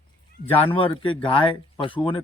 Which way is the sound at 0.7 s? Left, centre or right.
Centre.